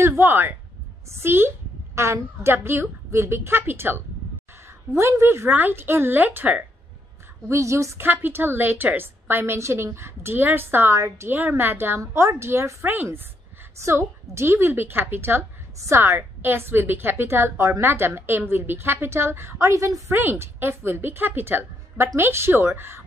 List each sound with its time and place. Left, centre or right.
0.0 s a woman's voice: right
5.2 s a woman's voice: right
7.4 s a woman's voice: right
8.1 s a woman's voice: right
11.3 s a woman's voice: right
13.8 s a woman's voice: right
20.2 s a woman's voice: right